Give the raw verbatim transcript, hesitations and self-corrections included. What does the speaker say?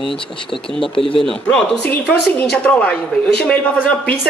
Acho que aqui não dá pra ele ver, não. Pronto, o seguinte, foi o seguinte, a trollagem, velho. Eu chamei ele pra fazer uma pizza.